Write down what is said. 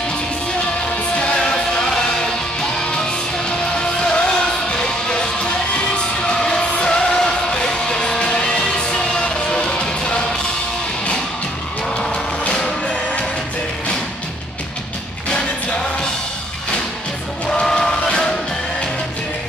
The sky outside. It's so spacious. It's so spacious. So it's a water landing. It's a water landing.